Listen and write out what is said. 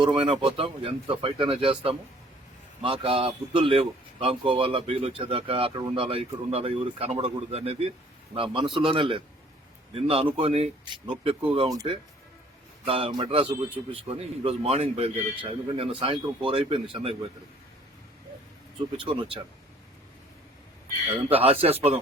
దూరమైనా పోతాం, ఎంత ఫైట్ అయినా చేస్తాము. మాకు ఆ బుద్ధులు లేవు. దాంకోవాలా, బెయిల్ వచ్చేదాకా అక్కడ ఉండాలా, ఇక్కడ ఉండాలా, ఎవరు కనబడకూడదు అనేది నా మనసులోనే లేదు. నిన్న అనుకోని నొప్పి ఎక్కువగా ఉంటే మద్రాసు పోయి చూపించుకొని ఈరోజు మార్నింగ్ బయలుదేరి వచ్చాను. ఎందుకంటే నిన్న సాయంత్రం 4 అయిపోయింది చెన్నైకి పోయేసరికి, చూపించుకొని వచ్చాను. అదంతా హాస్యాస్పదం.